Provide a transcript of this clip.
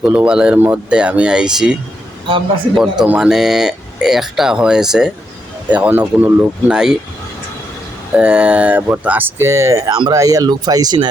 গ্লোবালের মধ্যে আমি আইছি। বর্তমানে একটা হয়েছে, এখনো কোনো লোক নাই। আজকে আমরা ইয়া লোক পাইছি না।